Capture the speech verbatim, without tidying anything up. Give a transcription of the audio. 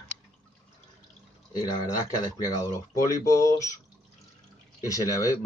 Y la verdad es que ha desplegado los pólipos y se le ve.